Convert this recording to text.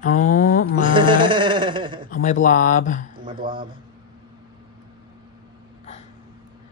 Oh my blob. Oh my blob.